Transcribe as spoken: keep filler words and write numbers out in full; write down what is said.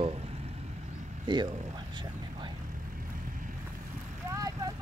Jó, semmi baj.